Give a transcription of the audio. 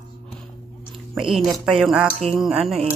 Mainit pa yung aking ano eh.